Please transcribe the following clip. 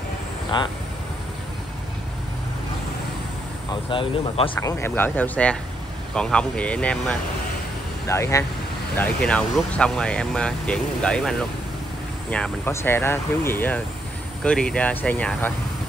Đó. Hồ sơ nếu mà có sẵn thì em gửi theo xe, còn không thì anh em đợi ha, đợi khi nào rút xong rồi em chuyển em gửi anh luôn. Nhà mình có xe đó, thiếu gì cứ đi ra xe nhà thôi.